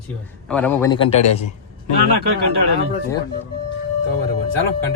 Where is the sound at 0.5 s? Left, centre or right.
Centre.